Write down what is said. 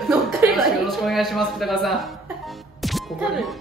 乗っかればいい。よろしくお願いします、北川さん。ここに。